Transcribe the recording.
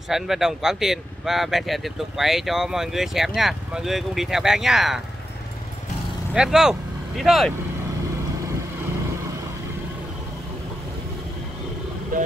Sân vận động Quang Tiện và Ben sẽ tiếp tục quay cho mọi người xem nha. Mọi người cùng đi theo Ben nha. Let's go, đi thôi.